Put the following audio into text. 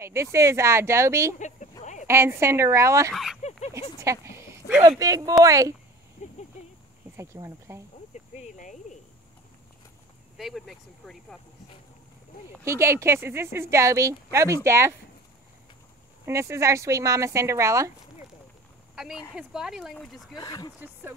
This is Dobie and Cinderella. You're a big boy. He's like, you want to play? Oh, it's a pretty lady. They would make some pretty puppies. He gave kisses. This is Dobie. Dobie's deaf. And this is our sweet mama, Cinderella. I mean, his body language is good, but he's just so